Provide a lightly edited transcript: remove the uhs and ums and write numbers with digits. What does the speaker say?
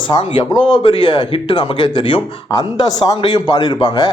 Song எவ்வளோ பெரிய hit நமக்கே தெரியும். அந்த சாங்கையும் பாடியிருப்பாங்க.